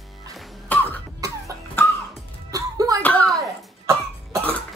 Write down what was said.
Oh my god!